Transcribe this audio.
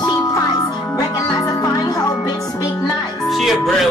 Cheap price. Recognize a fine hoe, bitch, speak nice. She a bread.